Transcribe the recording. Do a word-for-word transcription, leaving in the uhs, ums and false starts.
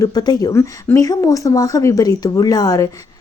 விருப்பத்தையும் மிக மோசமாக விபரித்துள்ளார்.